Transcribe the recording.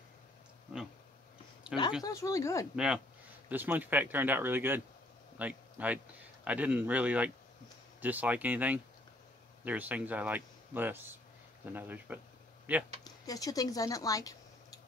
Oh. That's really good. Yeah. This MunchPak turned out really good. Like, I didn't really, like, dislike anything. There's things I like less than others, but yeah. There's two things I didn't like.